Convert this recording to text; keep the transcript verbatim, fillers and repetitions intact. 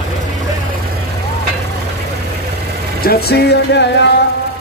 Jassi Handiaya.